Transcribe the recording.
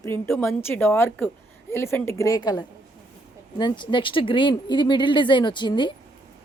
Print, మంచి dark elephant grey colour. Next green, ఇది middle design వచ్చింది.